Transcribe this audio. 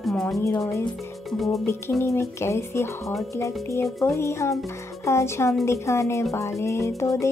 मौनी रॉय वो बिकिनी में कैसी हॉट लगती है वही हम आज हम दिखाने वाले हैं। तो।